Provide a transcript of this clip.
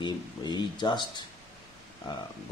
এই জাস্ট।